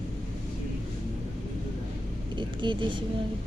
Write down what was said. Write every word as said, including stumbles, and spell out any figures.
It.